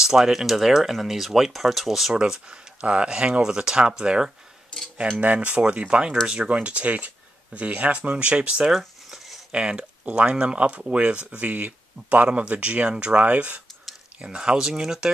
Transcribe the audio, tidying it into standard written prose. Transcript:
Slide it into there, and then these white parts will sort of hang over the top there. And then for the binders, you're going to take the half moon shapes there and line them up with the bottom of the GNDrive in the housing unit there.